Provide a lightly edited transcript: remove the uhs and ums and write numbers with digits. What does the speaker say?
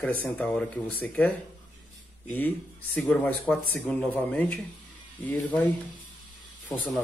Acrescenta a hora que você quer e segura mais 4 segundos novamente e ele vai funcionar.